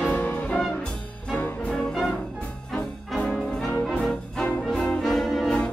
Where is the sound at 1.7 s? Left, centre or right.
Centre.